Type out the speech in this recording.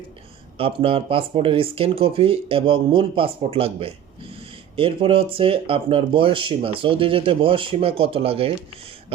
আপনার পাসপোর্টের scan copy এবং মূল পাসপোর্ট লাগবে। এরপরে হচ্ছে আপনার বয়স সীমা, সৌদি যেতে বয়স সীমা কত লাগে?